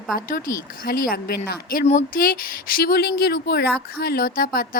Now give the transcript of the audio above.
পাত্রটি খালি রাখবেন না। এর মধ্যে শিবলিঙ্গের উপর রাখা লতা পাতা।